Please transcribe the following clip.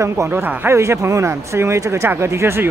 等广州塔，还有一些朋友呢，是因为这个价格的确是有。